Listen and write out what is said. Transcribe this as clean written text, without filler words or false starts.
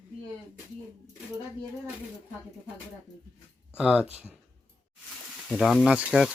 দিয়ে দিয়ে পুরোটা দিয়ে দে, তারপরে থাকে তো থাকবে রাত্রে। আচ্ছা, রান্না স্ক্র্যাচ।